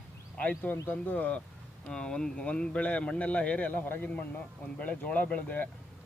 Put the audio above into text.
ಆಯಿತು ಅಂತಂದು ಒಂದು ಬೆಳೆ ಮಣ್ಣೆಲ್ಲ ಹೇರಿ ಎಲ್ಲ ಹೊರಗಿನ ಮಣ್ಣು, ಒಂದು ಬೆಳೆ ಜೋಳ ಬೆಳೆದೆ.